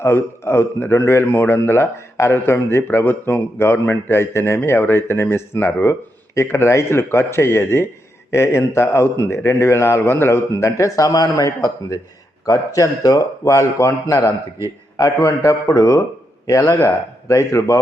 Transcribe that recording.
అవుతుంది. 2369 ప్రభుత్వం గవర్నమెంట్ అయితేనేమి ఎవరైతేనేమి ఇస్తున్నారు. ఇక్కడ రైతులు ఖర్చు అయ్యేది ఇంత అవుతుంది, 2400 అవుతుంది. అంటే సమానం అయిపోతుంది. ఖర్చు ఎంతో వాళ్ళు కొంటున్నారు అంతకి. అటువంటప్పుడు ఎలాగా రైతులు?